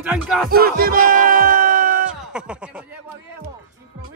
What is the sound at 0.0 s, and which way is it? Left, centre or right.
Speech, centre.